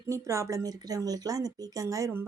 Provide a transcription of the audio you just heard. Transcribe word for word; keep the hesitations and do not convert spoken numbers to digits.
Kidney problem இருக்கிறவங்களுக்குலாம் இந்த பீக்கங்காய் ரொம்ப.